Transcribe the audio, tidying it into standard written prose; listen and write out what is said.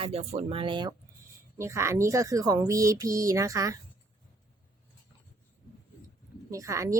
เดี๋ยวฝนมาแล้ว นี่ค่ะ อันนี้ก็คือของ VIP นะคะ นี่ค่ะ อันนี้